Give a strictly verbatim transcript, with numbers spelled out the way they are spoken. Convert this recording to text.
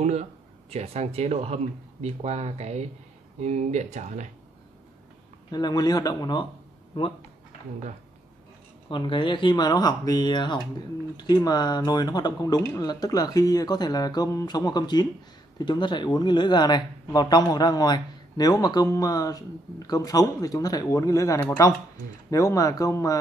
Nữa, chuyển sang chế độ hâm đi qua cái điện trở này. Đây là nguyên lý hoạt động của nó, đúng không ạ? Đúng rồi. Còn cái khi mà nó hỏng thì hỏng khi mà nồi nó hoạt động không đúng, là tức là khi có thể là cơm sống hoặc cơm chín thì chúng ta sẽ uốn cái lưỡi gà này vào trong hoặc ra ngoài. Nếu mà cơm cơm sống thì chúng ta sẽ uốn cái lưỡi gà này vào trong. Ừ. Nếu mà cơm mà